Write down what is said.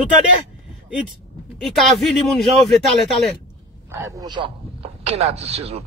Nou tande? I ka avili moun jan yo vle talè, talè. Pa gen pwomosyon ak okenn atis Facebook.